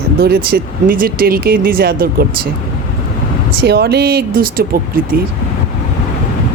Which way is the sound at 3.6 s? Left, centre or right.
Right.